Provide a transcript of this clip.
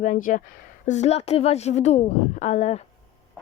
Będzie zlatywać w dół, ale.